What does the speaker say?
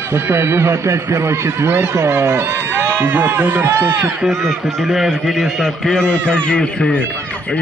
Ну что, я вижу, опять первая четверка. Идет номер 114, Беляев Денис на первой позиции.